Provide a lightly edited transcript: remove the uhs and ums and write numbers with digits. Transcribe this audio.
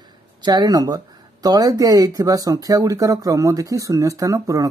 4 number, ତଳେ ଦିଆଯାଇଥିବା ସଂଖ୍ୟା ଗୁଡ଼ିକର କ୍ରମ ଦେଖି ଶୂନ୍ୟସ୍ଥାନ ପୂରଣ।